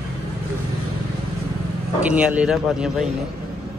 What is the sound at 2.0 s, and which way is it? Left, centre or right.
Speech, centre.